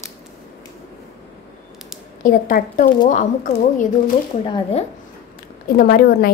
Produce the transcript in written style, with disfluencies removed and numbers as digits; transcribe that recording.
இதை தட்டவோ அமுக்கவோ எதுவுமே கூடாது. இந்த மாதிரி ஒரு